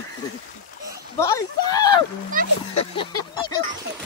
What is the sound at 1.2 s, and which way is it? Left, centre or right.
Speech, centre.